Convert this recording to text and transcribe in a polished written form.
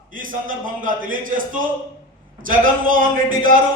ఈ సందర్భంగా తెలియజేస్తూ, జగన్మోహన్ రెడ్డి గారు.